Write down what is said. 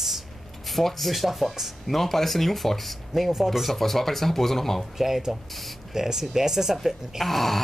Fox. Do Star Fox. Não aparece nenhum Fox. Nenhum Fox? Do Star Fox, só aparece a raposa normal. Já é, então. Desce, desce essa. Ah!